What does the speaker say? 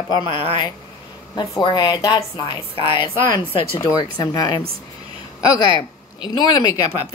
On my eye, my forehead. That's nice, guys. I'm such a dork sometimes. Okay, ignore the makeup up.